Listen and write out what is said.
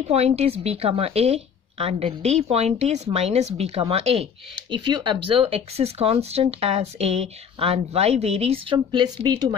Point is b comma a and D point is minus b comma a. If you observe, x is constant as a and y varies from plus b to